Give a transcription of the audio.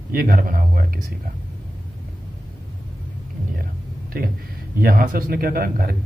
ये घर बना हुआ है किसी का, ये रहा, ठीक है। यहाँ से उसने क्या करा, घर।